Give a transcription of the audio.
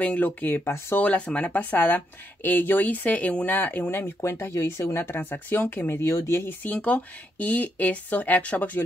Lo que pasó la semana pasada, yo hice en una de mis cuentas, yo hice una transacción que me dio 10 y 5 y esos extra bucks yo